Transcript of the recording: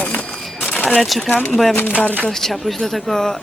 Ale czekam, bo ja bym bardzo chciała pójść do tego.